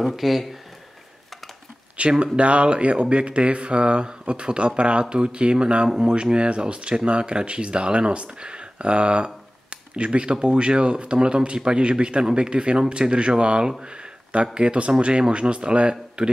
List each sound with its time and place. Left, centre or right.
0.0 s speech: centre
2.0 s speech: right